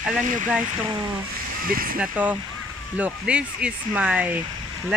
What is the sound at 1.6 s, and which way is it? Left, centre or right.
Speech, right.